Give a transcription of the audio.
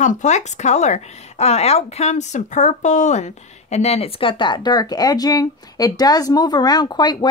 Complex color. Out comes some purple, and then it's got that dark edging. It does move around quite well.